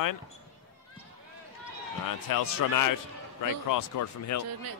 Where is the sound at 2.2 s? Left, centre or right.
Left.